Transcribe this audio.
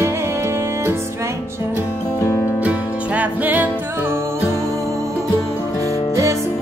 Stranger traveling through this.